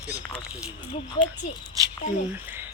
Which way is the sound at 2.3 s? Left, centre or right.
Centre.